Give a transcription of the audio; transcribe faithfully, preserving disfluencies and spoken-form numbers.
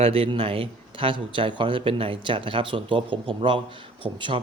ประเด็นไหน ถ้าถูกใจความจะเป็นไหนจัดนะครับ ส่วนตัวผมผมลองผมชอบ